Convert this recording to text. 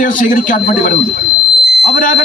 സ്വീകരിക്കാൻ വേണ്ടി വരുന്നത്. അവരാകട്ടെ.